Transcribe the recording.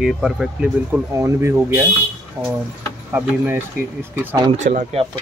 ये परफेक्टली बिल्कुल ऑन भी हो गया है और अभी मैं इसकी साउंड चला के आपको।